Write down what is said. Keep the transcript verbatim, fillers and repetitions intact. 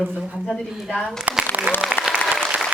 여러분 너무 감사드립니다.